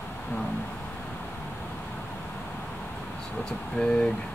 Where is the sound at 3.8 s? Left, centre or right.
Centre.